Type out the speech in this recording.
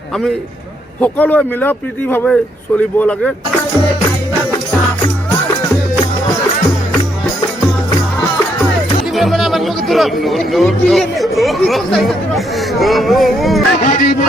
আমি সকলোৱে মিলা প্ৰীতিভাৱে চলিব লাগে।